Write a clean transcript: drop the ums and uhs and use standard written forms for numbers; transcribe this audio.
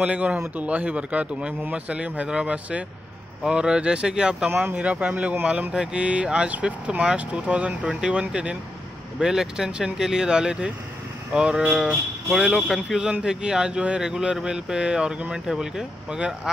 वालेकुम रहमतुल्लाहि वबरकातुहू। मैं मोहम्मद सलीम हैदराबाद से। और जैसे कि आप तमाम हीरा फैमिली को मालूम था कि आज 5 मार्च 2021 के दिन बेल एक्सटेंशन के लिए डाले थे और थोड़े लोग कंफ्यूजन थे कि आज जो है रेगुलर बेल पे आर्गूमेंट है बोल के, मगर।